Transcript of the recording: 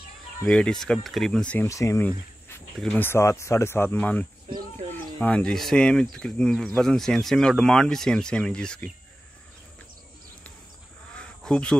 Wait इसका भी तकरीबन सेम सेम ही, तकरीबन 7-7.5 मन। हाँ जी, सेम वज़न सेम सेम है और डिमांड भी सेम सेम है जी इसकी। खूबसूरत।